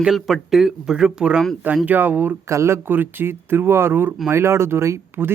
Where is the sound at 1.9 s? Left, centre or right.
Right.